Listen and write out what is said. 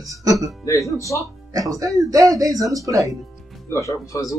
anos. 10 anos só? É, uns 10 anos por aí, né? Eu achava que fazer.